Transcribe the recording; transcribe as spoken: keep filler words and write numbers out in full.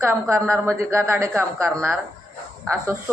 काम करणार म्हणजे गदाडे काम करणार असं.